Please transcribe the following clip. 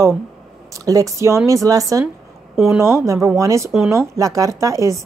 Lección means lesson. Uno, number one is uno. La carta is